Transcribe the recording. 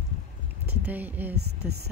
Today is the